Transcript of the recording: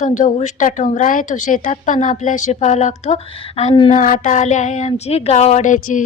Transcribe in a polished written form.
जो उष्टा टोमरा आहे तो शेतात पण आपल्या शिपावा लागतो. आणि आता आले आहे आमची गाववाड्याची.